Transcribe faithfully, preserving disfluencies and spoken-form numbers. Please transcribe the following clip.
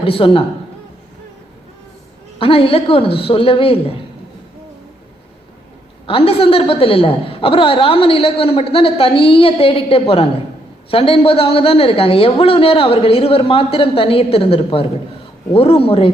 அப்படி சொன்னான். ஆனால் இலக்குவன் அது சொல்லவே இல்லை அந்த சந்தர்ப்பத்தில் இல்லை. அப்புறம் ராமன் இலக்குவன் மட்டும்தானே தனியாக தேடிக்கிட்டே போகிறாங்க. சண்டையின் போது அவங்க தானே இருக்காங்க. எவ்வளவு நேரம் அவர்கள் இருவர் மாத்திரம் தனித்து இருந்திருப்பார்கள். ஒரு முறை.